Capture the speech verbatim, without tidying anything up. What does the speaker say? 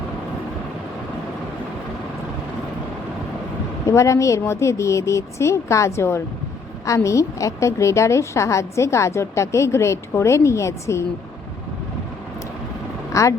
এবার আমি এর মধ্যে দিয়ে দিচ্ছি গাজর। আমি একটা গ্রেডারের সাহায্যে গাজরটাকে গ্রেট করে নিয়েছি। আর।